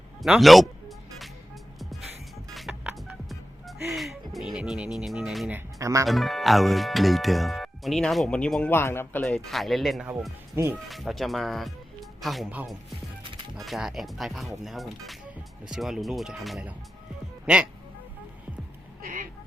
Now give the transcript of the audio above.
เนาะ Nope. นี่เนี่ยนี่เนี่ยนี่เนี่ยนี่เนี่ยนี่เนี่ยอ่ะมา One hour later. วันนี้นะครับผมวันนี้ว่างๆนะครับก็เลยถ่ายเล่นๆนะครับผมนี่เราจะมาผ้าห่มผ้าห่ม เราจะแอบใต้ผ้าห่มนะครับผมดูซิว่าลูลูจะทำอะไรเราแน่